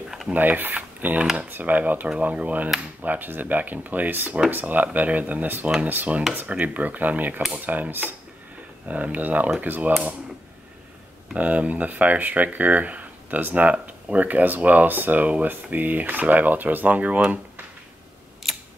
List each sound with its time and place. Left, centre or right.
0.3 s speech: right
11.3 s speech: right
18.4 s scissors: centre